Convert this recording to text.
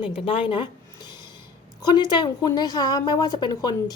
หน่งกันได้นะ คนในใจของคุณนะคะ ไม่ว่าจะเป็นคน